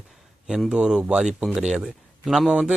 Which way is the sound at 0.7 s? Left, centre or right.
Centre.